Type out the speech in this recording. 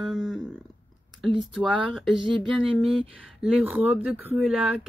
l'histoire. J'ai bien aimé les robes de Cruella.